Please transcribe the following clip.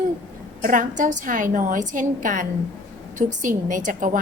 รักเจ้าชายน้อยเช่นกัน ทุกสิ่งในจักรวาล